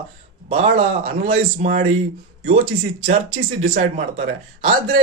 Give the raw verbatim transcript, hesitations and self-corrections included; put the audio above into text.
ಬಹಳ ಅನಲೈಸ್ ಮಾಡಿ, ಯೋಚಿಸಿ, ಚರ್ಚಿಸಿ ಡಿಸೈಡ್ ಮಾಡ್ತಾರೆ. ಆದ್ರೆ.